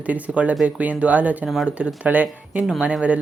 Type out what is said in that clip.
ತೀರಿಸಿಕೊಳ್ಳಬೇಕು ಎಂದು ಆಲೋಚನೆ ಮಾಡುತ್ತಿರುತ್ತಾಳೆ. ಇನ್ನು ಮನೆಯವರೆಲ್ಲ.